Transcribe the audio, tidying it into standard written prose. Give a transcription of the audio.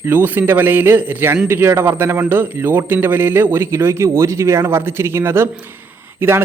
ലൂസിന്റെ വിലയിൽ 2 രൂപയുടെ വർധനവുണ്ട്. ലോട്ടിന്റെ വിലയിൽ ഒരു കിലോയ്ക്ക് 1 രൂപയാണ് വർദ്ധിച്ചിരിക്കുന്നത്. ഇതാണ്.